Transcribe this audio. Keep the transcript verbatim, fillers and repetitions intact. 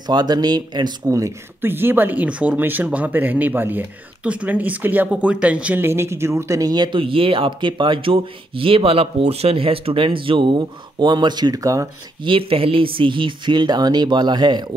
Father name and school name. तो ये वाली इन्फॉर्मेशन वहाँ पे रहने वाली है। तो स्टूडेंट इसके लिए आपको कोई टेंशन लेने की ज़रूरत नहीं है। तो ये आपके पास जो ये वाला पोर्शन है स्टूडेंट्स जो O M R sheet का, ये पहले से ही फील्ड आने वाला है।